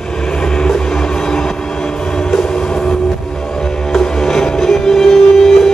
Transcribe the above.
(no speech)